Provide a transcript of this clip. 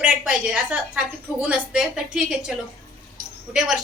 Bread पाहिजे, असं सारखी फुगून असते. तर ठीक आहे, चलो. कुठे वर्ष.